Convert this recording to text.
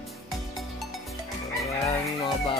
Ayan mga.